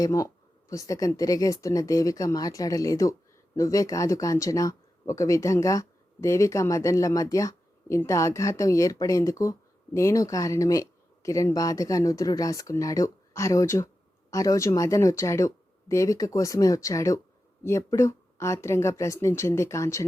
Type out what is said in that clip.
ఏమో. పుస్తకం తిరగేస్తున్న దేవిక మాట్లాడలేదు. నువ్వే కాదు కాంచన, ఒక విధంగా దేవిక మదన్ల మధ్య ఇంత ఆఘాతం ఏర్పడేందుకు నేను కారణమే. కిరణ్ బాధగా నుదురు రాసుకున్నాడు. ఆ రోజు మదన్ వచ్చాడు. దేవిక కోసమే వచ్చాడు. ఎప్పుడు? ఆత్రంగా ప్రశ్నించింది కాంచన.